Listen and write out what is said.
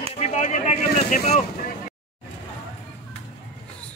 पाओ।